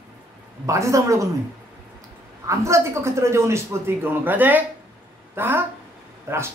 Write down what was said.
ବାଧ୍ୟତାମୂଳକ ନୁହେଁ। ଆନ୍ତର୍ଜାତିକ କ୍ଷେତ୍ରରେ ଯେଉଁ ନିଷ୍ପତ୍ତି ଗ୍ରହଣ କରାଯାଏ, ତାହା।